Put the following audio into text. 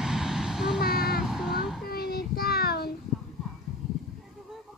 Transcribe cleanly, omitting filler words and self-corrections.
Mama, I'm throwing it down.